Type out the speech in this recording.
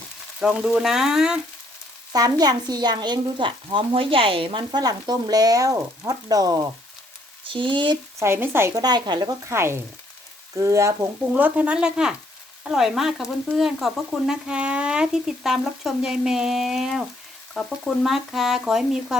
ลองดูนะ สามอย่างสี่อย่างเองดูเถอะหอมหัวใหญ่มันฝรั่งต้มแล้วฮอทดอก ชีสใส่ไม่ใส่ก็ได้ค่ะ แล้วก็ไข่ เกลือผงปรุงรสเท่านั้นแหละค่ะ อร่อยมากค่ะเพื่อนๆ ขอบพระคุณนะคะ ที่ติดตามรับชมยายแมว ขอบพระคุณมากค่ะ ขอให้มีความ